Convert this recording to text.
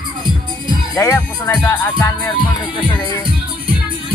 जाइए, आपको सुनाई तो कान में ईयरफोन रख के सो जाइए।